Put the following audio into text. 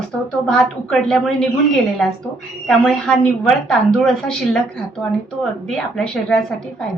असतो तो भात उकडल्यामुळे निघून गेलेला असतो, त्यामुळे हा निव्वळ तांदूळ असा शिल्लक राहतो आणि तो अगदी आपल्या शरीरासाठी फायदा.